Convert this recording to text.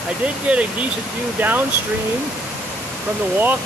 I did get a decent view downstream from the walk.